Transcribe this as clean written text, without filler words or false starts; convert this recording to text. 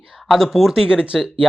അത് പൂർത്തീകരിച്ച്.